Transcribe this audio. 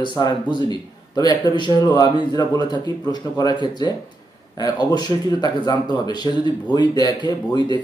Sir আমি বুঝিনি। তবে একটা বিষয় হলো, আমি যেটা বলে থাকি প্রশ্ন করার ক্ষেত্রে অবশ্যই কিন্তু তাকে জানতে হবে। সে যদি বই দেখে